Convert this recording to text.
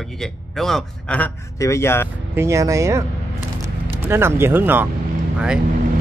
Như vậy đúng không? Thì bây giờ thì nhà này á nó nằm về hướng nọt. Đấy.